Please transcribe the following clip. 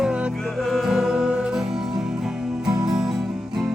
อเกิน